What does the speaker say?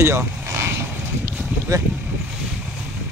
Iya. Weh.